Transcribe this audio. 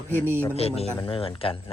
ประเพณีมันไม่เหมือนกัน ประเพณีมันไม่เหมือนกัน